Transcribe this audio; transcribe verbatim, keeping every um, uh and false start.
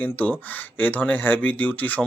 কিন্তু এই ধরনের হেভি ডিউটি।